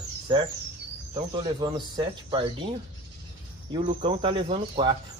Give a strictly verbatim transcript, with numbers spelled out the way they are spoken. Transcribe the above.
Certo? Então tô levando sete pardinhos e o Lucão tá levando quatro.